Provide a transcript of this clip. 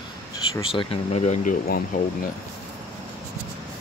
Just for a second, or maybe I can do it while I'm holding it.